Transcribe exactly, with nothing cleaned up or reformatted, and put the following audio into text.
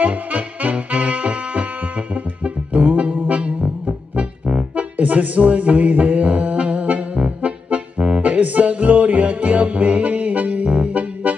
Tú, ese sueño ideal, esa gloria que a mí.